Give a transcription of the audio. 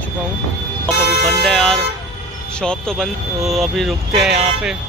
चुका हूँ। अब अभी बंद है यार, शॉप तो बंद, तो अभी रुकते हैं यहाँ पे।